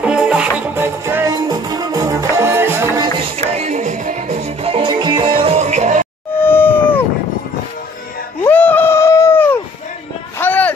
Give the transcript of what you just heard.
بحبك كاين.